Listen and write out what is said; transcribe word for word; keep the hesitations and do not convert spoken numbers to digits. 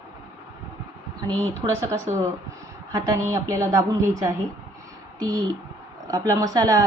आणि थोडंसं कसं हाताने आपल्याला दाबून घ्यायचं आहे. ती आपला मसाला.